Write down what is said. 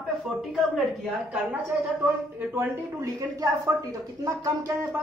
पे 40 कैलकुलेट किया है, करना चाहिए था 22, लेकिन क्या है 40, तो कितना कम किया है।